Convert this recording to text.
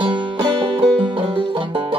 (no speech)